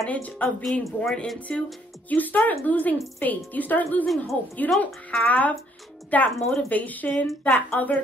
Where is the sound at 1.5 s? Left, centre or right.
Left.